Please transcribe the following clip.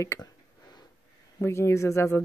We can use this as a